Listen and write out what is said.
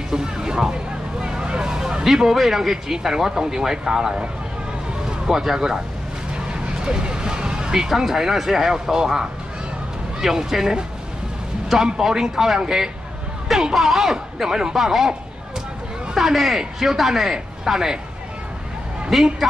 准备吼。你无买人个钱，但是我当场来加来哦，挂遮过来，比刚才那些还要多哈。用真的，全部恁九样客，200块，你买200块，等下，稍等下，等下，恁。